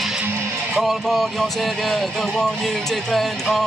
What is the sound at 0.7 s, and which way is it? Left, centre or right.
Speech, centre.